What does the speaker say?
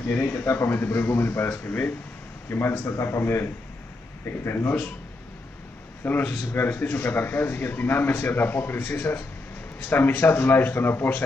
Ευκαιρία και τα είπαμε την προηγούμενη Παρασκευή και μάλιστα τα είπαμε εκτενώς. Θέλω να σας ευχαριστήσω καταρχάς για την άμεση ανταπόκρισή σας στα μισά τουλάχιστον από όσα.